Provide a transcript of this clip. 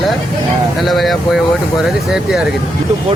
நல்ல வழியாக போய் ஓட்டு போகிறது சேஃப்டியாக இருக்குது.